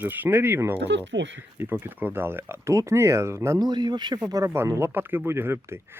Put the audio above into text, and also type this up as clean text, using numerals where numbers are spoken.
Ж нерівно воно. Та Тут пофіг. І попідкладали. А тут ні, на норі взагалі по барабану, лопатки будуть гребти.